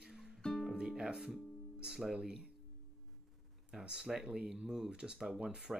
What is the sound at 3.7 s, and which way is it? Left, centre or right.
Speech, centre.